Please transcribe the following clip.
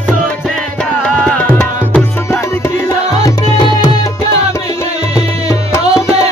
सोचेगा। दुश्मन खिलाते क्या मिले।